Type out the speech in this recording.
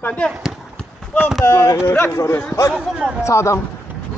Ben de. Lan be. Bırak. Sağdan.